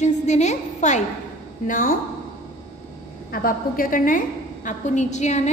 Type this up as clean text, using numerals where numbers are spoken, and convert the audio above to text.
देने हैं 5। नाउ अब आपको क्या करना है, आपको नीचे आना है।